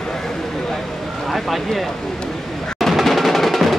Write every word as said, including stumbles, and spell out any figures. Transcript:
काय पाहिजे?